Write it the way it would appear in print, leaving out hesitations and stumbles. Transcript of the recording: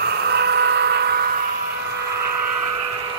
(no speech)